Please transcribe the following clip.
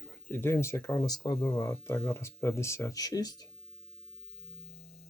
І дивимося, яка у нас складова. Так, зараз 56.